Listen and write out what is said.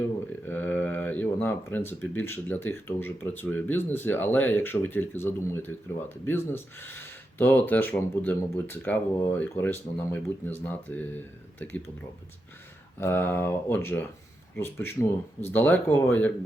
І вона, в принципі, більше для тих, хто вже працює в бізнесі. Але якщо ви тільки задумуєте відкривати бізнес, то теж вам буде, мабуть, цікаво і корисно на майбутнє знати такі подробиці. Отже, розпочну з далекого. Як